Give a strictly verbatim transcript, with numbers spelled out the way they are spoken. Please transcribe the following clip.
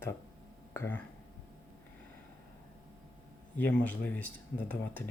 Так, е, є можливість додавати.